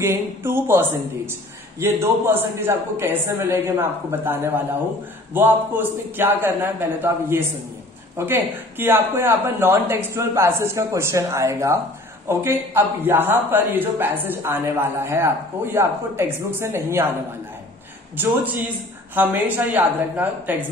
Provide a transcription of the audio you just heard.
Gain 2%। ये 2% आपको कैसे मिलेंगे मैं आपको बताने वाला हूँ। वो आपको उसमें क्या करना है पहले तो आप ये सुनिए, ओके, कि आपको यहाँ पर non textual passage का क्वेश्चन आएगा। ओके, अब यहाँ पर ये जो पैसेज आने वाला है आपको, ये आपको टेक्स्ट बुक से नहीं आने वाला है। जो चीज हमेशा याद रखना, टेक्स्ट